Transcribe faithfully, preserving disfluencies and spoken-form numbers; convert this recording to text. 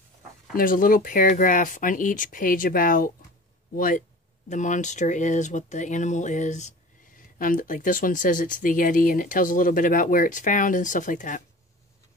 And there's a little paragraph on each page about what the monster is, what the animal is. Um, like this one says it's the Yeti, and it tells a little bit about where it's found and stuff like that.